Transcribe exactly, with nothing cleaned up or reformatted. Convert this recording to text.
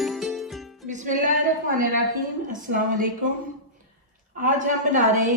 बिस्मिल्लाहिर्रहमानिर्रहीम, अस्सलाम वालेकुम। आज हम बना रहे।